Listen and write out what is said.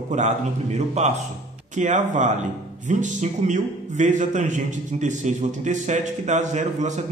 Procurado no primeiro passo, que é a Vale, 25 mil vezes a tangente 36,87, que dá 0,75.